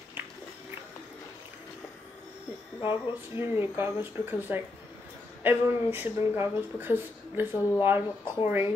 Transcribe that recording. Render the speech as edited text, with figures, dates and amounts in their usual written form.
Goggles, you need goggles because like everyone needs to bring goggles because there's a lot of chlorine.